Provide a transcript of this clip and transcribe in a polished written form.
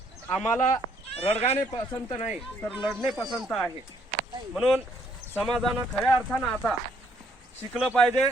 आम्हाला रडगाणे पसंत नाही, तर लढणे पसंत आहे. म्हणून समाजानं खऱ्या अर्थानं आता शिकलं पाहिजे.